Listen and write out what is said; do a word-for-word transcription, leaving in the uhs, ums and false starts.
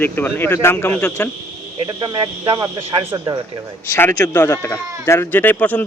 দেখতে পারেন। এটার দাম কেমন চাচ্ছেন? এটার দাম একদম আপনার সাড়ে চোদ্দ হাজার টাকা ভাই। সাড়ে চোদ্দ হাজার টাকা। যার যেটাই পছন্দ।